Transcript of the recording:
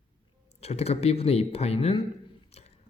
절대값 b분의 2파이는.